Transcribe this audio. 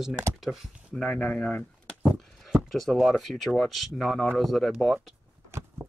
Nick to 9.99. Just a lot of Future Watch non-autos that I bought.